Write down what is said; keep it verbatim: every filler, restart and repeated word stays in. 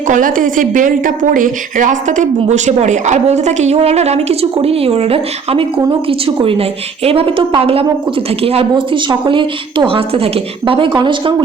গলাতে সেই বেল্টটা পরে রাস্তাতে বসে পড়ে আর বলতে থাকে, your honour, আমি কিছু করিনি, your honour, আমি কোনো কিছু করি নাই। এইভাবে তো পাগলামো করতে থাকে আর বস্তির সকলে তো হাসতে থাকে। ভাবে গণেশ গাঙ্গুলি।